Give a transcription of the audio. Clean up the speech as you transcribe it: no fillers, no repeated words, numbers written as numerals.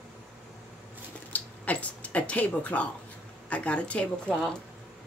A tablecloth. I got a tablecloth.